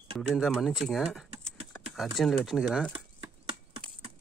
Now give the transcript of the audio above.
இப்படி இருந்தால் மன்னிச்சிங்க, அர்ஜென்ட்டில் வெட்டினுக்கிறேன்.